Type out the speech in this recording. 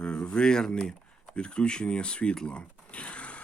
Веєрні відключення світла.